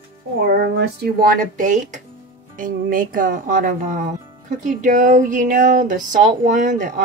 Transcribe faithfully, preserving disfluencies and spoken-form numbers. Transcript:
Or unless you want to bake and make a, out of a cookie dough, you know, the salt one, the